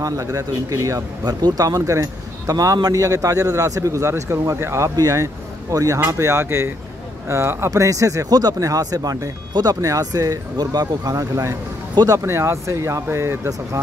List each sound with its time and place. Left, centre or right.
0.0 s speech: right
1.4 s speech: right
9.8 s speech: right
12.2 s speech: right